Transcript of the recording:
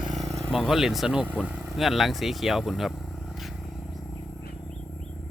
หม่องเขาเล่นสนุกพุ่นเงื่อนหลังสีเขียวพุ่นครับ